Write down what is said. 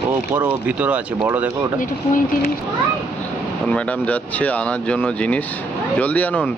ও উপরও ভিতরও আছে, বড় দেখো ওটা। এটা 35। ম্যাডাম যাচ্ছে আনার জন্য জিনিস, জলদি আনুন।